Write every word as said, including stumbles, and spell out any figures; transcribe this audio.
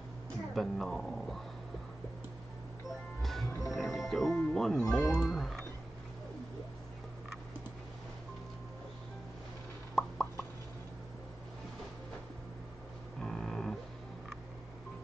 Banal. There we go. One more. Mm.